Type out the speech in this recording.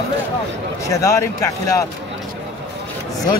شذاري مكعكلات. الزوج.